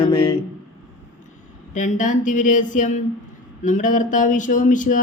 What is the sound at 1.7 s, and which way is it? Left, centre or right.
Speech, left.